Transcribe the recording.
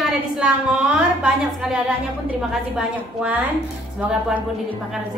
Ada di Selangor, banyak sekali adanya pun terima kasih banyak Puan. Semoga Puan pun dilimpahkan rezeki.